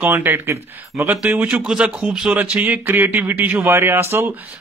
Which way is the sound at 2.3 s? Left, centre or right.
Right.